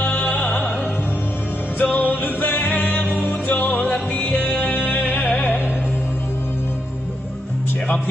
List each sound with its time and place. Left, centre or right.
0.0 s music: left
1.8 s music: left